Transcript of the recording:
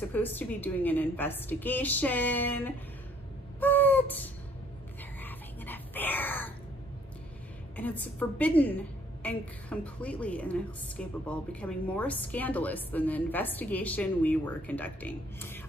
Supposed to be doing an investigation, but they're having an affair. And it's forbidden and completely inescapable, becoming more scandalous than the investigation we were conducting.